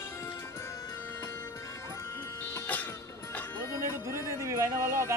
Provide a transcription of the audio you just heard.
একটু দূরে দিয়ে দিবি ভাই, না ভালো।